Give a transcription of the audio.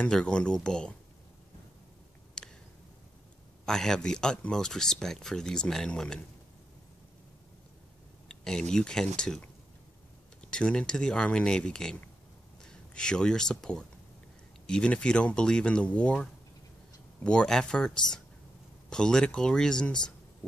And they're going to a bowl. I have the utmost respect for these men and women. And you can too. Tune into the Army-Navy game. Show your support. Even if you don't believe in the war, war efforts, political reasons.